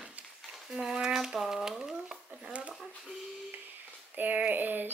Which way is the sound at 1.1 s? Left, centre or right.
Centre.